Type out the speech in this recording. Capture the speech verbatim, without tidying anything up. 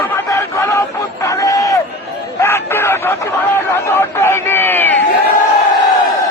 আমাদের গণঅভ্যুত্থানে একদিনও সচিবালয় নজর দেয়নি।